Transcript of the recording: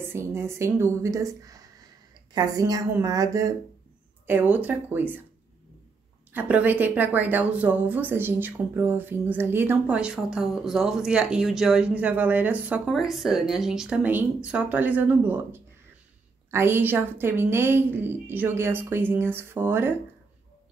Assim, né? Sem dúvidas, casinha arrumada é outra coisa. Aproveitei pra guardar os ovos, a gente comprou ovinhos ali, não pode faltar os ovos, e o Diógenes e a Valéria só conversando, e a gente também só atualizando o blog. Aí já terminei, joguei as coisinhas fora.